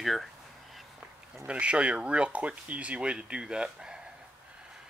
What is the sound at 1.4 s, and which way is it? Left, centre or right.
Speech, centre.